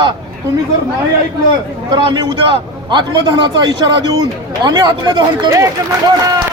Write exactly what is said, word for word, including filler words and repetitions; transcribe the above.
तुम्ही जर नाही ऐकलं तर आम्ही उद्या आत्मदहनाचा इशारा देऊन आम्ही आत्मदहन करू. पण.